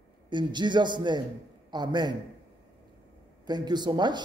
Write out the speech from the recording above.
In Jesus' name, amen. Thank you so much.